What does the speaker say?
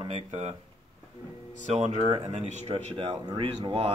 Make the cylinder and then you stretch it out. And the reason why